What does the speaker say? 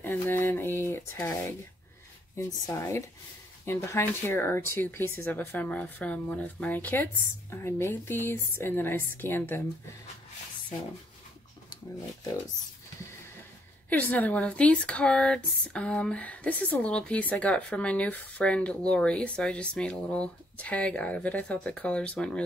And then a tag inside. And behind here are two pieces of ephemera from one of my kits. I made these and then I scanned them. So I like those. Here's another one of these cards. This is a little piece I got from my new friend Lori, so I just made a little tag out of it. I thought the colors went really